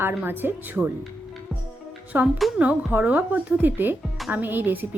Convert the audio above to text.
আর মাছের ঝোল। সম্পূর্ণ ঘরোয়া পদ্ধতিতে আমি এই রেসিপি।